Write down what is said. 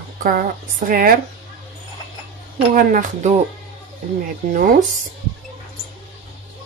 هكا صغير، وغناخدو المعدنوس.